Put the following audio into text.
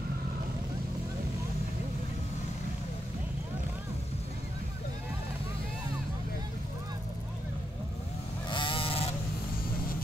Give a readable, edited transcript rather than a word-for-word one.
(no speech)